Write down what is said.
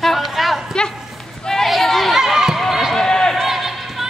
Out. Out. Yeah.